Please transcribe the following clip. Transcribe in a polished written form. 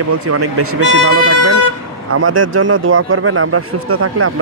বলছি অনেক বেশি বেশি ভালো থাকবেন, আমাদের জন্য দোয়া করবেন। আমরা সুস্থ থাকলে আপনার।